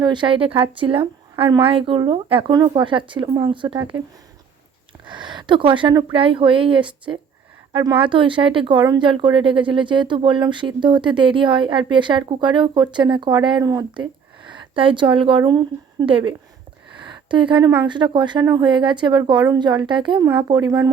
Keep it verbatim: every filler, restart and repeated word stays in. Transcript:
ওই সাইডে খাচ্ছিলাম, আর মা এগুলো এখনও কষাচ্ছিলো মাংসটাকে। তো কষানো প্রায় হয়েই এসছে। আর মা তো ওই সাইডে গরম জল করে রেখেছিলো, যেহেতু বললাম সিদ্ধ হতে দেরি হয়, আর প্রেশার কুকারেও করছে না, কড়াইয়ের মধ্যে, তাই জল গরম দেবে। তো এখানে মাংসটা কষানো হয়ে গেছে। এবার গরম জলটাকে মা পরিমাণ।